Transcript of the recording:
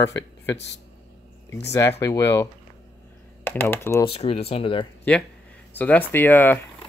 Perfect. Fits exactly well, you know, with the little screw that's under there. Yeah. So that's the